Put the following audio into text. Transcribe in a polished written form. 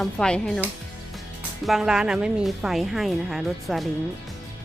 ทำไฟให้เนาะ บางร้านอ่ะไม่มีไฟให้นะคะ รถซาเล้ง